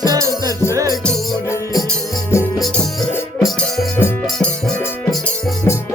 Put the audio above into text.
দেশে ঘুরি।